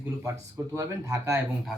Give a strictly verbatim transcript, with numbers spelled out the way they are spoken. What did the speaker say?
গুলো পারচেস করতে পারবেন ঢাকা এবং ঢাকা।